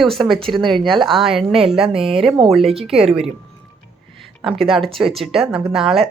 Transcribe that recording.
ദിവസം വെച്ചിരുന്ന് കഴിഞ്ഞാൽ ആ എണ്ണയെല്ലാം നേരെ മുകളിലേക്ക് കയറി വരും. നമുക്കിത് അടച്ചു വെച്ചിട്ട് നമുക്ക് നാളെ.